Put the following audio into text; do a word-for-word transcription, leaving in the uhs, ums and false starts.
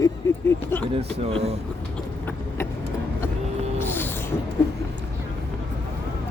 그랬어.